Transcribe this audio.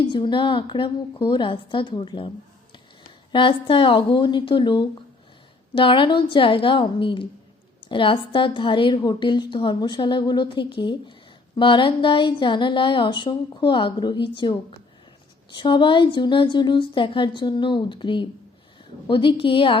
জুনা আখড়ামুখো রাস্তা ধরলাম। রাস্তায় অগণিত লোক, দাঁড়ানোর জায়গা অমিল। রাস্তার ধারের হোটেল ধর্মশালাগুলো থেকে বারান্দায় জানালায় অসংখ্য আগ্রহী চোখ, সবাই জুনা জুলুস দেখার জন্য উদ্গ্রীব। ওদিকে।